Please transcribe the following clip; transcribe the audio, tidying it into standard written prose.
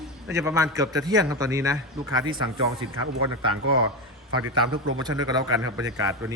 น่าจะประมาณเกือบจะเที่ยงครับตอนนี้นะ ลูกค้าที่สั่งจองสินค้าอุปกรณ์ต่างๆ ก็ฝากติดตามทุกโปรโมชั่นด้วยกันแล้วกันครับบรรยากาศวันนี้